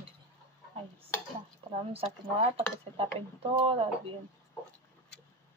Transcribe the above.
Ahí está. La vamos a acomodar para que se tapen todas bien.